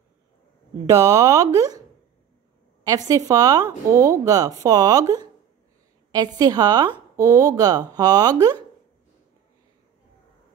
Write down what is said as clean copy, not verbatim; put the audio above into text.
Dog. F से फ ओ ग फॉग। एच से ह ओ ग हॉग।